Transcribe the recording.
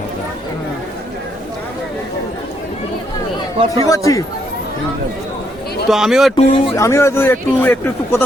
কি করছি তো আমিও একটু একটু একটু একটু কথা।